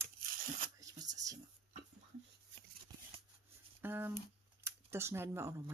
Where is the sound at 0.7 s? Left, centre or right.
Centre.